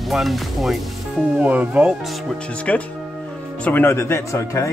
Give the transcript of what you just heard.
1.4 volts, which is good. So we know that that's okay.